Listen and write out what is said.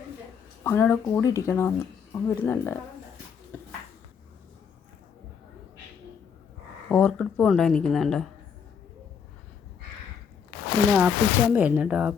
അവനവിടെ കൂടിയിരിക്കണമെന്ന് അവൻ വരുന്നുണ്ട്. ഓർക്കിഡ് പൂ ഉണ്ടായി നിൽക്കുന്നുണ്ട്. പിന്നെ ആപ്പിൾ ചാമ്പയായിരുന്നു കേട്ടോ.